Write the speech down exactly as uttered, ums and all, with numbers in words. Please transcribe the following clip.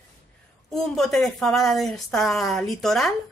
Un bote de fabada de esta litoral.